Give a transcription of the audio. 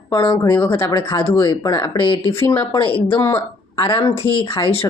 પણ ઘણી વખત આપણે ખાધું હોય, પણ આપણે ટિફિનમાં પણ એકદમ આરામથી ખાઈ.